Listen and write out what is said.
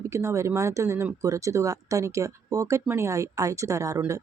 ലഭിക്കുന്ന വരുമാനത്തിൽ നിന്നും കുറച്ചു തുക തനിക്ക് പോക്കറ്റ് മണിയായി അയച്ചു തരാറുണ്ട്.